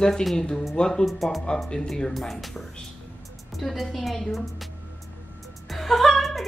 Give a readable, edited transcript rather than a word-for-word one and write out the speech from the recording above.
The thing you do, what would pop up into your mind first? To the thing I do.